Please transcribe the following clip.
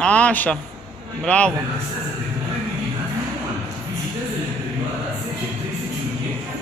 Așa. Bravo.